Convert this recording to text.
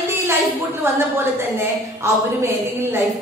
ഈ ലൈഫ് ബോട്ടിൽ വന്ന പോലെ തന്നെ അവരും ഏതെങ്കിലും ലൈഫ്